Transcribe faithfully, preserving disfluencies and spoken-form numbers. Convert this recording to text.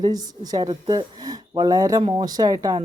ശരത്ത് വളരെ മോശമായിട്ടാണ്.